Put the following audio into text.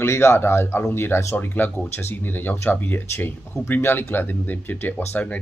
ကလေးကဒါအလုံးဒီအတိုင်း Saudi Club ကို Chelsea အနေနဲ့ရောင်းချပြီးတဲ့အချိန်အခု Premier League Club အသင်းဖြစ်တဲ့ West Ham United